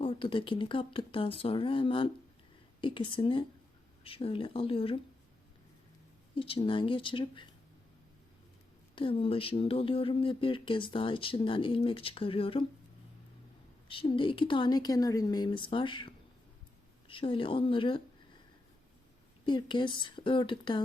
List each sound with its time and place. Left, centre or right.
0.0 s speech: left
6.3 s speech: left
9.0 s speech: left
13.8 s speech: left
19.5 s speech: centre